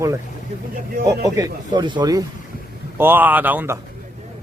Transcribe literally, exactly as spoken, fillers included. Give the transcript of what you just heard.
원래. 어, 오케이. Sorry, sorry. 와, 나온다.